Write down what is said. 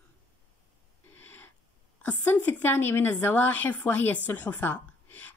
الصنف الثاني من الزواحف وهي السلحفاة.